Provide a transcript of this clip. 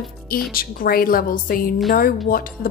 Each grade level, so you know what the